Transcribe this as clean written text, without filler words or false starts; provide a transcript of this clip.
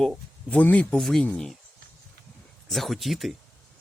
Вони повинні захотіти.